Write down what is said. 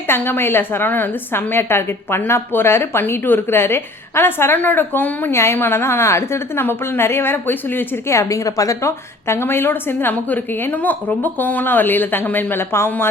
தங்கமயில சரவணன் வந்து செம்மையாக டார்கெட் பண்ண போகிறாரு, பண்ணிட்டும் இருக்கிறாரு. ஆனால் சரவணனோட கோபமும் நியாயமானதான். ஆனால் அடுத்தடுத்து நம்ம பிள்ளை நிறைய வேற போய் சொல்லி வச்சிருக்கே அப்படிங்கிற பதட்டம் தங்கமயிலோடு சேர்ந்து நமக்கும் இருக்குது. என்னமோ ரொம்ப கோவம்லாம் வரல தங்கமயில் மேலே, பாவமாக.